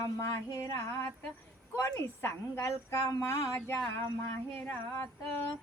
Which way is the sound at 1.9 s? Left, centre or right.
Left.